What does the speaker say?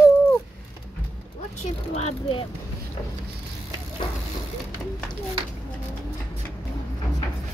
What's your problem?